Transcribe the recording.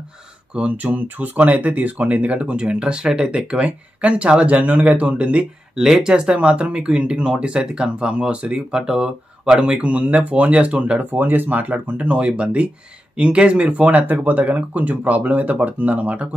కొంచెం చూసుకొని అయితే తీసుకోండి, ఎందుకంటే కొంచెం ఇంట్రెస్ట్ రేట్ అయితే ఎక్కువే, కానీ చాలా జెన్యూన్గా అయితే ఉంటుంది. లేట్ చేస్తే మాత్రం మీకు ఇంటికి నోటీస్ అయితే కన్ఫామ్గా వస్తుంది. బట్ వాడు మీకు ముందే ఫోన్ చేస్తూ ఉంటాడు, ఫోన్ చేసి మాట్లాడుకుంటే నో ఇబ్బంది. ఇన్ కేస్ మీరు ఫోన్ ఎత్తకపోతే కనుక కొంచెం ప్రాబ్లం అయితే పడుతుంది అనమాట.